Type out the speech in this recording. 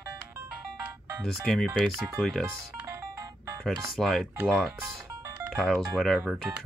In this game you basically just try to slide blocks, tiles, whatever, to try